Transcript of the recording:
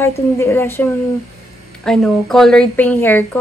Kahit hindi wala siyang, ano, colored pa yung hair ko.